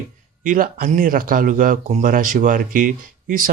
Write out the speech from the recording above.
ఇలా అన్ని రకాలుగా కుంభరాశి వారికి ఈ